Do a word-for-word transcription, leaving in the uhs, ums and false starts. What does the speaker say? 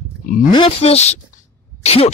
Memphis killed.